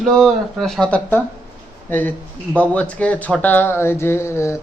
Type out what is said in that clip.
প্রায় 7-8টা। এই যে বাবু আজকে 6টা, এই যে।